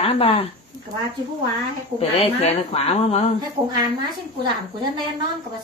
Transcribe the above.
Ba. ꞌCọ ꞌva ꞌchí ꞌhụ ꞌva, hảư công an ꞌmá. Pay đảy khen khóa ꞌmá ꞌmá. Hảư công an ꞌmá ꞌsịn cu dản cu ꞌdọn ꞌlen ꞌnón ꞌcọ ꞌva.